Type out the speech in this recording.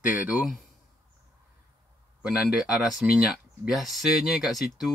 Tu penanda aras minyak. Biasanya kat situ.